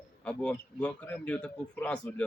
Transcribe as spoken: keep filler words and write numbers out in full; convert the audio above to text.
Або виокремлюю таку фразу для.